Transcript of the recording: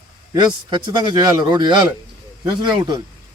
Yes, ఖచ్చితంగా చేయాలి, road చేయాలి, చేసుడే ఉంటుంది.